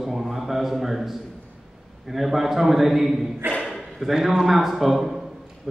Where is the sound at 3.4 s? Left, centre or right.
Right.